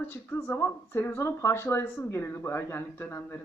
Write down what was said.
Çıktığı zaman televizyonu parçalayasım gelirdi bu ergenlik dönemlerinde.